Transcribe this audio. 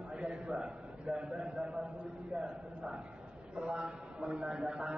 Ayat 2 1983 tentang telah menandatangani.